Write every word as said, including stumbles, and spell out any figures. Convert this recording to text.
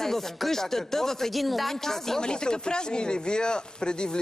В къщата в един момент, че сте имали такъв разговор. Вие преди